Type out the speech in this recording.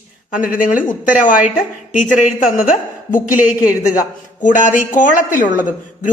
എന്നിട്ട് നിങ്ങൾ ഉത്തരവായിട്ട് ടീച്ചർ എഴുതി തന്നത് ബുക്കിലേക്ക് എഴുതുക. കൂടാതെ ഈ കോളത്തിലുള്ളതും.